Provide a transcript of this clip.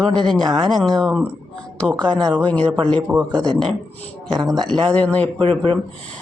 അതുകൊണ്ട് തന്നെ ഞാനങ്ങ് തൂക്കാനിറങ്ങും, ഇങ്ങനെ പള്ളിയിൽ പോകൊക്കെ തന്നെ ഇറങ്ങുന്നത്. അല്ലാതെ ഒന്നും എപ്പോഴെപ്പോഴും.